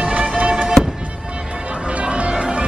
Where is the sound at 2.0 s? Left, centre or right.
Right.